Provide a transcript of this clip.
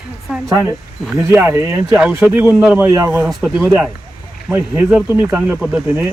छान आहे. हे जे आहे यांचे औषधी गुणधर्म या वनस्पतीमध्ये आहे. मग हे जर तुम्ही चांगल्या पद्धतीने.